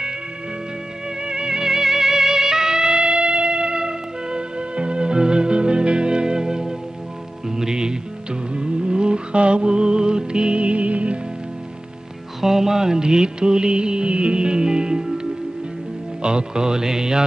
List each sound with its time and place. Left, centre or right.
1.2 s music: right
12.4 s music: centre
16.2 s music: right